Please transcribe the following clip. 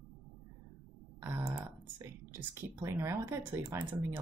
Let's see, just keep playing around with it till you find something you